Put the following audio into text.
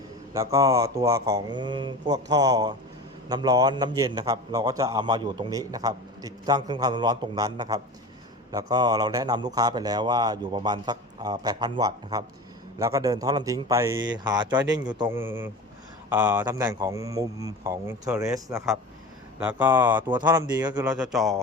แล้วก็ตัวของพวกท่อ น้ำร้อนน้ำเย็นนะครับ เราก็จะเอามาอยู่ตรงนี้นะครับ ติดตั้งเครื่องทำน้ำร้อนตรงนั้นนะครับ แล้วก็เราแนะนำลูกค้าไปแล้วว่าอยู่ประมาณสัก8,000 วัตต์นะครับ แล้วก็เดินท่อน้ำทิ้งไปหา joining อยู่ตรง ตำแหน่งของมุมของ terrace นะครับ แล้วก็ตัวท่อน้ำดีก็คือเราจะจ่อ